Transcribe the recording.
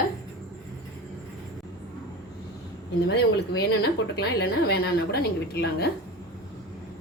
இந்த மாதிரி உங்களுக்கு வேணும்னா போட்டுக்கலாம், இல்லைன்னா வேணான்னா கூட நீங்கள் விட்டுடலாங்க.